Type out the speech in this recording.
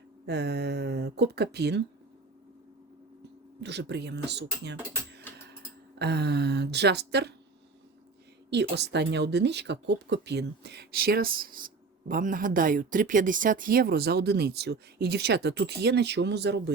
Копкапін. Дуже приємна сукня. Джастер. І остання одиничка Копкопін. Ще раз вам нагадаю, 3,50 євро за одиницю. І, дівчата, тут є на чому заробити.